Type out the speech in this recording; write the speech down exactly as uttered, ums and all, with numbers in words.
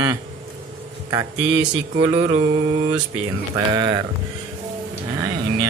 Kaki siku lurus, pinter. Nah, ini.